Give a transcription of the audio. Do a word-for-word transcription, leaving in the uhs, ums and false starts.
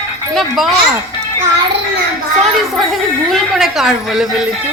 না বাস। Sorry sorry, আমি ভুল করে কার বলে ফেলেছি।